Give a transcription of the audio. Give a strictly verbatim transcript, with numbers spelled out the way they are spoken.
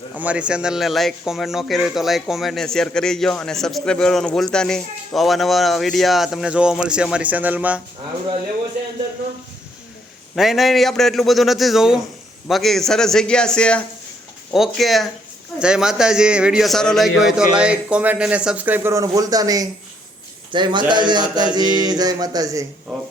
અમારી ચેનલને like, comment ન કરી હોય તો લાઈક, કોમેન્ટ ને શેર કરી દો અને સબસ્ક્રાઈબ કરવાનું ભૂલતા નહીં. તો આવા નવા વિડીયા તમને જોવા મળશે અમારી ચેનલમાં. આવડો લેવો છે અંદરનો? નહીં નહીં નહીં, આપણે એટલું બધું નથી જોવું. બાકી સરસ જગ્યા છે. ઓકે, જય માતાજી. વિડીયો સારો લાગ્યો હોય તો લાઈક, કોમેન્ટ અને સબસ્ક્રાઈબ કરવાનું ભૂલતા નહીં. જય માતાજી. માતાજી, જય માતાજી. ઓકે.